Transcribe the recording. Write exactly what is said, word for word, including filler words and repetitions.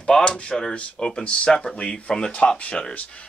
Bottom shutters open separately from the top shutters.